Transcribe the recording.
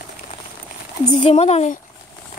Disez-moi dans les.